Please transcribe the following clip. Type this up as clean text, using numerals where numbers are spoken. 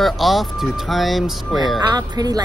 We're off to Times Square. Pretty.